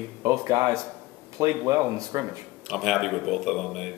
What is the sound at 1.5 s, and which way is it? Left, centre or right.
Speech, right.